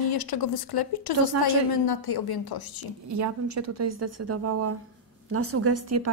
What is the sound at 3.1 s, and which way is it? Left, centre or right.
A woman's voice, right.